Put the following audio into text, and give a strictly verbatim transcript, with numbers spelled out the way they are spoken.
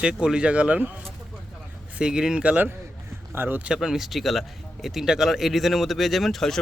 কলিজা colour, sea green colour আর হচ্ছে আপনার মিষ্টি কালার। এই তিনটা কালার এই ডিজাইনের মধ্যে পেয়ে যাবেন ছয়শো।